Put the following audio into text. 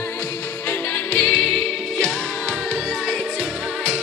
And I need your light tonight.